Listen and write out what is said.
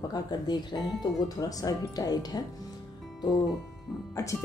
पका कर देख रहे हैं तो वो थोड़ा सा अभी टाइट है, तो अच्छी।